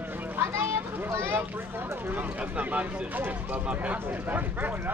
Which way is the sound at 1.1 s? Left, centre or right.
Right.